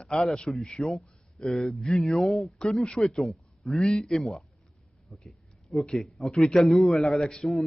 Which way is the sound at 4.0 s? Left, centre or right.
Centre.